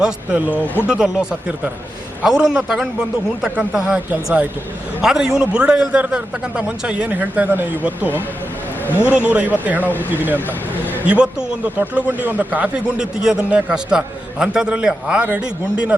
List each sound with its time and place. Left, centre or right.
0.0 s speech: centre
8.8 s a man's voice: left
9.1 s speech: centre
9.8 s speech: left
10.1 s speech: right
11.0 s speech: centre